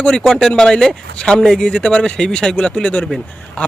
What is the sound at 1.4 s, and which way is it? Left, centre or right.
Speech, centre.